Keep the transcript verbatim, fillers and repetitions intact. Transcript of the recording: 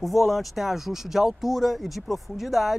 O volante tem ajuste de altura e de profundidade.